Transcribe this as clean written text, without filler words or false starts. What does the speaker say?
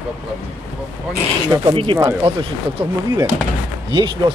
Do prawników, bo oni się na tym Tylko widzi pan, znają. o co się, to co mówiłem. Jeśli